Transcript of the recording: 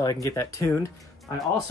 I can get that tuned. I also